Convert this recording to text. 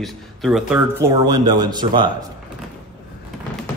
Through a third floor window and survived.